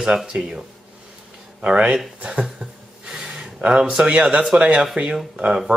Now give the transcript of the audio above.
Up to you. All right. So yeah, that's what I have for you.